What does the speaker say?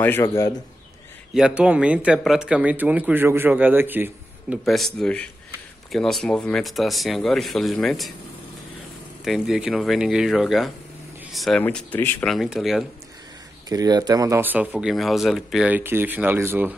Mais jogado. E atualmente é praticamente o único jogo jogado aqui no PS2. Porque nosso movimento tá assim agora, infelizmente. Tem dia que não vem ninguém jogar. Isso é muito triste pra mim, tá ligado? Queria até mandar um salve pro Game House LP aí que finalizou.